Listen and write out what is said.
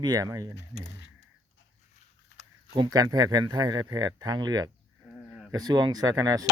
เบี้ยมาอยู่นี่ กรมการแพทย์แผนไทยและแพทย์ทางเลือก กระทรวงสาธารณสุข